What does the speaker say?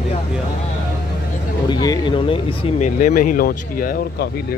देखिए आप, और ये इन्होंने इसी मेले में ही लॉन्च किया है और काफ़ी लेट।